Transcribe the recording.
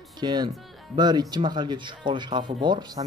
Keyin 1-2 mahalga tushib qolish xavfi bor.